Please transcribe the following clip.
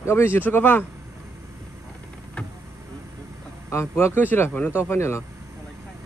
要不一起吃个饭？啊，不要客气了，反正到饭点了。